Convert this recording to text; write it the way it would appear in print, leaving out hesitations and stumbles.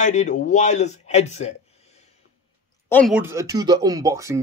Wireless headset. Onwards to the unboxing.